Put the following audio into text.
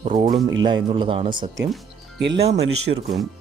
റോളും ഇല്ല എന്നുള്ളതാണ് സത്യം. എല്ലാ മനുഷ്യർക്കും